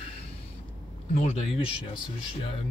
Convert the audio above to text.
Možda i više, ja